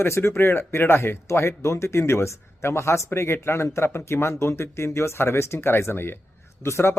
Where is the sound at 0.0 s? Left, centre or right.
Left.